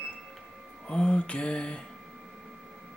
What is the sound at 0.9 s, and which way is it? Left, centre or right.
Speech, left.